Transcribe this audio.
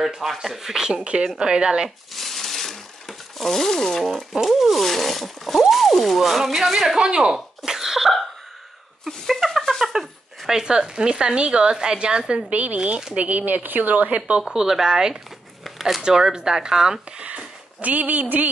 Toxic. Freaking kid. Okay, dale. Ooh, ooh, ooh. No, mira, mira, coño. Alright, so mis amigos at Johnson's Baby, they gave me a cute little hippo cooler bag. Adorbs.com. DVD.